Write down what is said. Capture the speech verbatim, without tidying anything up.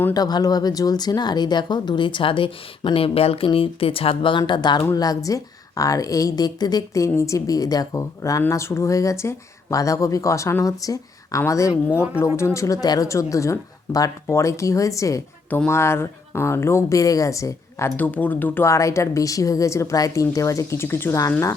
উনুনটা ভালোভাবে জ্বলছে না। আর এই দেখো দূরে ছাদে, মানে ব্যালকনিতে ছাদ বাগানটা দারুণ লাগছে। আর এই দেখতে দেখতে নিচে দেখো রান্না শুরু হয়ে গেছে, বাঁধাকপি কষানো হচ্ছে। আমাদের মোট লোকজন ছিল তেরো চোদ্দো জন, বাট পরে কি হয়েছে তোমার লোক বেড়ে গেছে। আর দুপুর দুটো আড়াইটার বেশি হয়ে গেছিলো, প্রায় তিনটে বাজে কিছু কিছু রান্না।